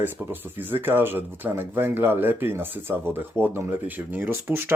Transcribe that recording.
Jest po prostu fizyka, że dwutlenek węgla lepiej nasyca wodę chłodną, lepiej się w niej rozpuszcza.